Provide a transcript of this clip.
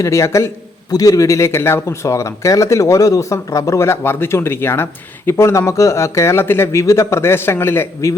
നെടിയാക്കൽ പുതിയൊരു വീഡിയോയിലേക്ക് എല്ലാവർക്കും സ്വാഗതം. കേരളത്തിൽ ഓരോ ദിവസം റബ്ബർ വില വർദ്ധിച്ചുകൊണ്ടിരിക്കുകയാണ്. ഇപ്പോൾ നമുക്ക് കേരളത്തിലെ വിവിധ പ്രദേശങ്ങളിലെ വിവിധ